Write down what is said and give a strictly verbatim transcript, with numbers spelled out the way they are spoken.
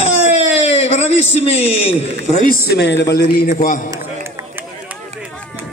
Ehi, bravissimi, bravissime le ballerine qua.